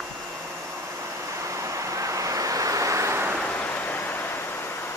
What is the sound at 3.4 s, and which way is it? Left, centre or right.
Vehicle, centre.